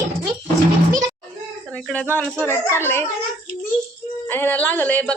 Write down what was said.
तर इकडे नारळ सोडायचं चाललंय आणि ह्यांना लागलंय बघ.